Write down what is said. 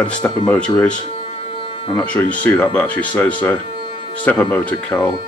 The stepper motor is. I'm not sure you can see that, but it actually says stepper motor cal.